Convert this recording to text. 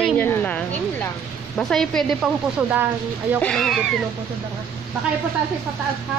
Ganyan lang. Game lang. Basta yung pwede pang pusudan. Ayoko na hindi pinupusudan. Baka ipataas, ipataas ha.